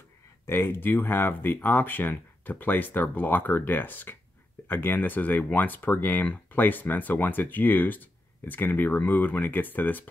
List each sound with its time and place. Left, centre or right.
0.5 s speech: left